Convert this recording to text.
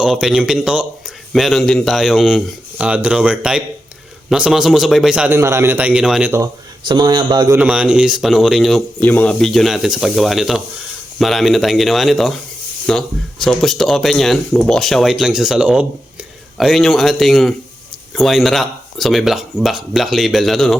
Open yung pinto. Meron din tayong drawer type. No, sa mga sumusubaybay sa atin, marami na tayong ginawa nito. Sa mga bago naman is panoorin nyo yung mga video natin sa paggawa nito. Marami na tayong ginawa nito. No? So push to open yan. Bubukas siya, white lang siya sa loob. Ayun yung ating wine rack. So may black label na to, no?